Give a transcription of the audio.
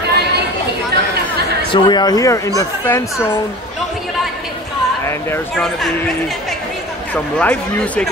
So we are here in the fan zone, and there's gonna be some live music.